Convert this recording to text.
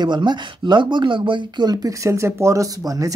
लेभलमा लगभग लगभग equal pixel चाहिँ परोस् भन्ने।